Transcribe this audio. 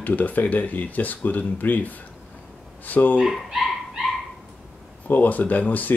To the fact that he just couldn't breathe. So, what was the diagnosis?